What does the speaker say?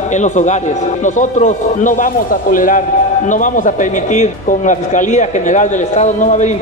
En los hogares. Nosotros no vamos a tolerar, no vamos a permitir con la Fiscalía General del Estado, no va a haber